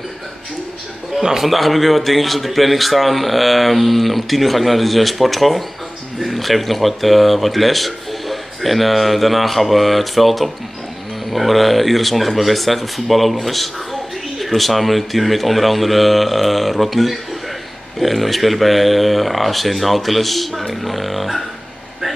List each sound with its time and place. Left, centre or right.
1.2 s a man's voice: centre
1.5 s speech: centre